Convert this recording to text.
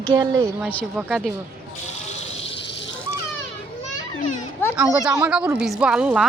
গেলে মাসে বকা দিব, আমাকে জামা কাপড় ভিজবো আল্লাহ।